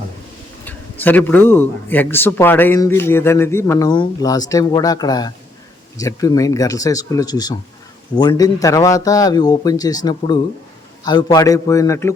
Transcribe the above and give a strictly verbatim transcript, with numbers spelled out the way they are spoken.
Sir, ఇప్పుడు eggs పాడైంది లేదనేది మనం లాస్ట్ టైం కూడా అక్కడ ZP main girls high స్కూల్లో చూసాం. వండిన తర్వాత అవి ఓపెన్ చేసినప్పుడు అవి పాడైపోయినట్లు.